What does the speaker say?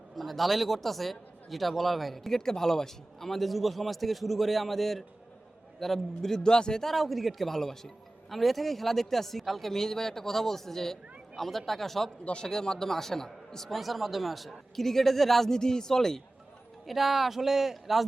মানে দালালি করতেছে, যেটা বলার বাইরে। ক্রিকেটকে ভালোবাসি, আমাদের যুব সমাজ থেকে শুরু করে আমাদের যারা বৃদ্ধ আছে তারাও ক্রিকেটকে ভালোবাসে। আমরা এ থেকেই খেলা দেখতে আসছি। কালকে মেহেদী ভাই একটা কথা বলছে যে আমাদের টাকা সব দর্শকের মাধ্যমে আসে না, স্পন্সর মাধ্যমে আসে। ক্রিকেটে যে রাজনীতি চলে, এটা আসলে।